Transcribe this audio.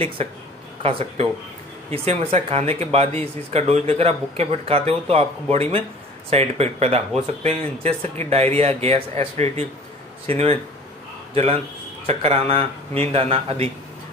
खा सकते हो। इसे हमेशा खाने के बाद ही इसका डोज लेकर आप भूखे पेट खाते हो तो आपको बॉडी में साइड इफेक्ट पैदा हो सकते हैं, जैसे कि diarrhoea, gas, acidity, सीने में जलन, चक्कर आना, नींद आना आदि।